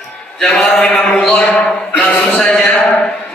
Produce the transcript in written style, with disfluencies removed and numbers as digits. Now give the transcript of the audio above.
Jamaah rahimakumullah, langsung saja.